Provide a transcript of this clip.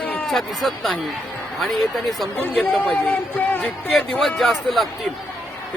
इच्छा दिसत नाही आणि हे त्यांनी समजून घेतलं पाहिजे. जितके दिवस जास्त लागतील.